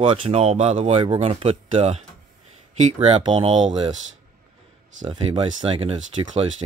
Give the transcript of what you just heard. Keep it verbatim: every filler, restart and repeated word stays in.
Watching all, by the way, we're gonna put uh, heat wrap on all this. So if anybody's thinking it's too close to